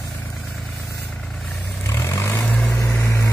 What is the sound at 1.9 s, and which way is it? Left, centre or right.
Vehicle, left.